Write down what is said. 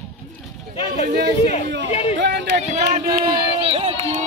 Twende kikandi.